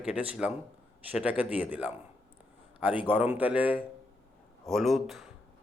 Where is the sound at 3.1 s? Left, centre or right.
Centre.